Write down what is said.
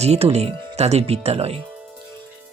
তোলে তাদের বিদ্যালয়ে।